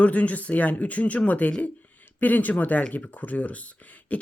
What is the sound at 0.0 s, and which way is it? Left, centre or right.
Speech, left.